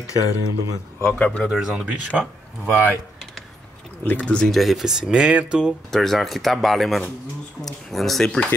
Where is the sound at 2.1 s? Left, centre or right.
Centre.